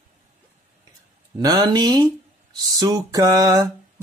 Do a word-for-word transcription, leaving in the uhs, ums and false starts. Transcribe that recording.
Nani suka.